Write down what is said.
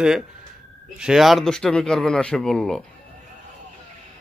সে আর দুষ্টামি করবে না, সে বলল।